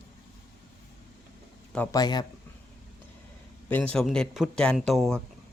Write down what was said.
ต่อไปครับ เป็นสมเด็จพุทธจารย์โตครับ